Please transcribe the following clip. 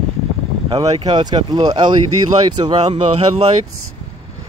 I like how it's got the little LED lights around the headlights.